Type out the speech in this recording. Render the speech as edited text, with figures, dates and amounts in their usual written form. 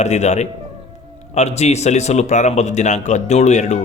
ಕರೆದಿದ್ದಾರೆ. ಅರ್ಜಿ ಸಲ್ಲಿಸಲು ಪ್ರಾರಂಭದ ದಿನಾಂಕ 17/2.